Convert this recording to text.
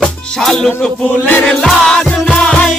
শালুক ফুলের লাজ নাই।